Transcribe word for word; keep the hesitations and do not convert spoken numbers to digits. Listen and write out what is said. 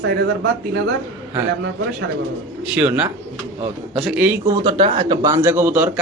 চার হাজার বা তিন হাজার, হ্যাঁ। আপনার পরে সাড়ে বারো হাজার। শিওর না? ওকে। দর্শক, এই কবুতরটা একটা বাঞ্জা কবুতর।